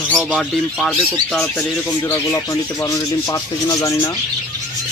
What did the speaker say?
বা ডিম পারবে খুব তাড়াতাড়ি, এরকম জোড়াগুলো আপনারা নিতে পারবেন। ডিম পারছে কিনা জানি না।